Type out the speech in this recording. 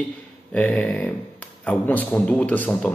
Algumas condutas são tomadas.